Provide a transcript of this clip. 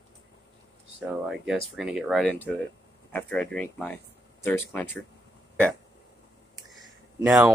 So I guess we're going to get right into it after I drink my thirst quencher. Okay. Now,